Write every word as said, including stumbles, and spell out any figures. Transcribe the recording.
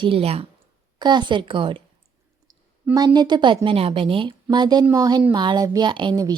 ജില്ല കാസർഗോഡ്. മന്നത്ത് പത്മനാഭനെ മദൻ മോഹൻ മാളവ്യ എന്ന്.